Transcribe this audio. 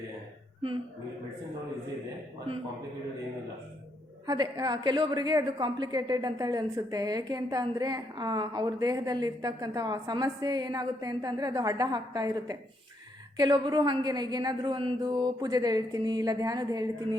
Medicine ತೊಗೊಳ್ಳೋದು easy ಇದೆ ಮತ್ತು ಕಾಂಪ್ಲಿಕೇಟೆಡ್ ಏನಿಲ್ಲ ಅಷ್ಟು. ಅದೇ, ಕೆಲವೊಬ್ಬರಿಗೆ ಅದು ಕಾಂಪ್ಲಿಕೇಟೆಡ್ ಅಂತ ಹೇಳಿ ಅನಿಸುತ್ತೆ. ಏಕೆ ಅಂತ ಅಂದರೆ ಅವ್ರ ದೇಹದಲ್ಲಿರ್ತಕ್ಕಂಥ ಸಮಸ್ಯೆ ಏನಾಗುತ್ತೆ ಅಂತ ಅಂದರೆ ಅದು ಅಡ್ಡ ಹಾಕ್ತಾ ಇರುತ್ತೆ. ಕೆಲವೊಬ್ಬರು ಹಾಗೇನೆ, ಈಗ ಏನಾದರೂ ಒಂದು ಪೂಜೆದು ಹೇಳ್ತೀನಿ, ಇಲ್ಲ ಧ್ಯಾನದ ಹೇಳ್ತೀನಿ.